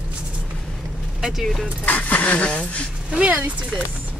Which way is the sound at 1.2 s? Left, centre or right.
Centre.